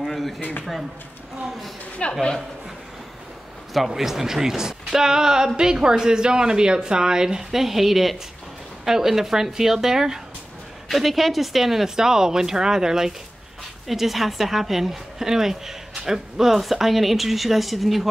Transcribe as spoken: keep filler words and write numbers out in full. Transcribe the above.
Where they came from. Oh my No, wait. But stop wasting treats. The big horses don't wanna be outside. They hate it out in the front field there. But they can't just stand in a stall all winter either. Like, it just has to happen. Anyway, I, well, so I'm gonna introduce you guys to the new horse.